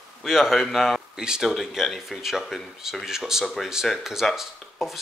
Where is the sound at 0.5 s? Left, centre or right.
Centre.